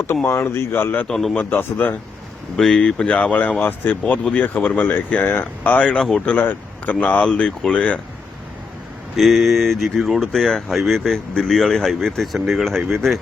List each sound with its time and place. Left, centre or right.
0.3 s speech: left
1.0 s a man's voice: centre
1.4 s speech: left
2.6 s speech: centre
6.0 s a man's voice: centre
6.2 s speech: left; by 7.8 s centre
9.1 s speech: centre